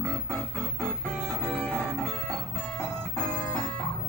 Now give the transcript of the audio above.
(no speech)